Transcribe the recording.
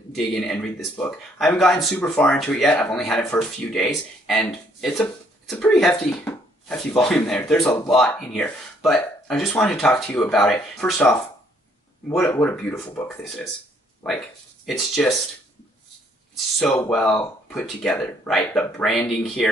Dig in and read this book. I haven't gotten super far into it yet. I've only had it for a few days, and it's a pretty hefty volume there. There's a lot in here, but I just wanted to talk to you about it. First off, what a beautiful book this is. Like, it's just so well put together, right? The branding here.